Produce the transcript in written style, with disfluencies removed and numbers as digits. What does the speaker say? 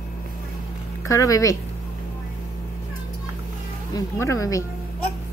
Khara baby. Ừ, mất rồi baby.